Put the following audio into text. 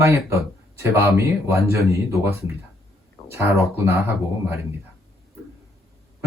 실망했던 제 마음이 완전히 녹았습니다. 잘 왔구나 하고 말입니다.